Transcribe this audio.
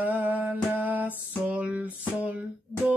La, la, sol, sol, do.